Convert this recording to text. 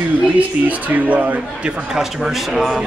Lease these to different customers.